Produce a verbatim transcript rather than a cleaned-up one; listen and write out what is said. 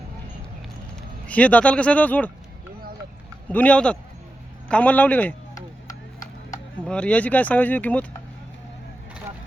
हे दाताला कसं आहे जोड? दोन्ही आवतात. कामाला लावले काय? बरं, याची काय सांगायची किंमत?